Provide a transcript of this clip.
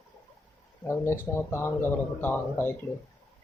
আৰু নেক্সট মাহত টাৱাং যাব লাগিব, টাৱাং বাইক লৈ।